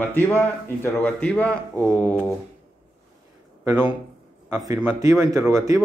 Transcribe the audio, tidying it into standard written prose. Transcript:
Afirmativa, interrogativa o... Perdón, afirmativa, interrogativa.